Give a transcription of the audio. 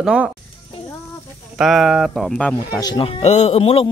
Nó. Tab tom npaj mus tam sim no. Muab lauj.